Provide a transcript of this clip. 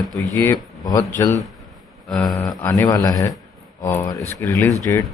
तो ये बहुत जल्द आने वाला है और इसकी रिलीज़ डेट।